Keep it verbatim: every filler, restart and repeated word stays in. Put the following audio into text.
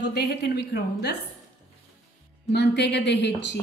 Vou derreter no micro-ondas. Manteiga derretida.